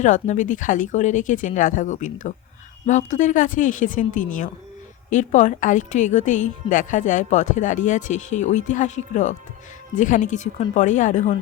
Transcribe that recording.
রত্নবেদী খালি করে রেখেছেন রাধা গোবিন্দ। ভক্তদের কাছে এসেছেন তিনিও। এরপর আরেকটু এগোতেই দেখা যায় পথে দাঁড়িয়ে আছে সেই ঐতিহাসিক রথ, যেখানে কিছুক্ষণ পরেই আরোহণ।